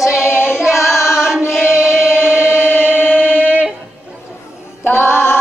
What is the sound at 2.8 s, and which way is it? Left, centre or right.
Singing, left.